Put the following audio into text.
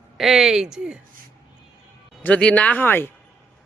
এই যে যদি না হয়।